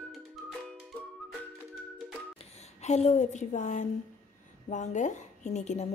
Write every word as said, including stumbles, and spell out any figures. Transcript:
Hello everyone, வாங்க இன்றைக்கி நம்ம.